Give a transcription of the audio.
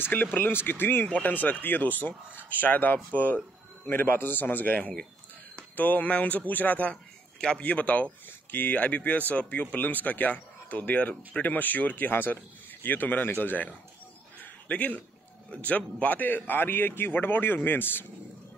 इसके लिए प्रीलिम्स कितनी इंपॉर्टेंस रखती है दोस्तों, शायद आप मेरे बातों से समझ गए होंगे। तो मैं उनसे पूछ रहा था कि आप ये बताओ कि IBPS PO prelims का क्या, तो they are pretty much sure कि हाँ सर ये तो मेरा निकल जाएगा। लेकिन जब बातें आ रही है कि what about your mains,